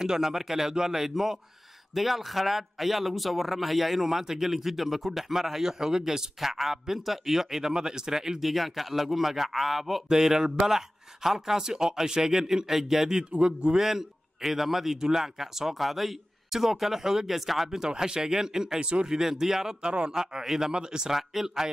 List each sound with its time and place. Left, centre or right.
0.0 s a man's voice: centre
7.7 s a man's voice: centre
8.4 s a man's voice: centre
13.3 s a man's voice: right
13.7 s a man's voice: centre
18.8 s a man's voice: right
19.0 s a man's voice: centre
19.8 s a man's voice: right
21.2 s speech: centre